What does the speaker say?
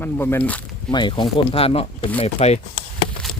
มันบ่แม่นไม้ของคนท่านเนาะเป็นไม้ไผ่